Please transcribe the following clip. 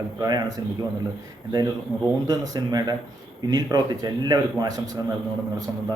അഭിപ്രായമാണ് സിനിമയ്ക്ക് വന്നുള്ളത്. എന്തായാലും റോന്ത് എന്ന സിനിമയുടെ പിന്നിൽ പ്രവർത്തിച്ച എല്ലാവർക്കും ആശംസകൾ നൽകുന്നുകൊണ്ട് നിങ്ങളുടെ സ്വന്തം.